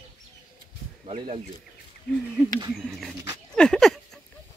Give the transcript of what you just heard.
ভালোই লাগছে।